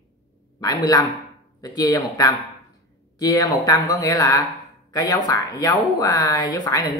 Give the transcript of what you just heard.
75 ta chia cho 100. Chia 100 có nghĩa là cái dấu phải này.